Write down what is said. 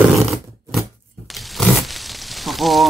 So kung